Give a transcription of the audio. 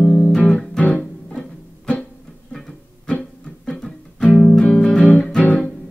(no speech)